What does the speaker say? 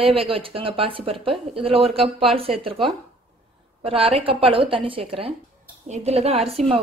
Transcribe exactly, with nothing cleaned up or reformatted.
வேக வச்சுக்கோங்க பாசிப்பருப்பு. இதில் ஒரு கப் பால் சேர்த்துருக்கோம். ஒரு அரை கப் அளவு தண்ணி சேர்க்குறேன். இதில் தான் அரிசி மாவு.